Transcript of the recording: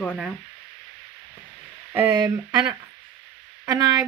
Now. And I